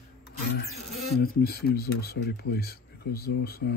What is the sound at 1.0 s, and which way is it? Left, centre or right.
Speech, left.